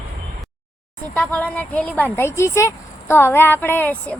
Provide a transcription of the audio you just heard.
સીતાફળની ઠેલી બંધાઈ ગઈ છે, તો હવે આપણે.